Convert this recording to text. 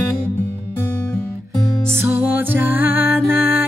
そうじゃな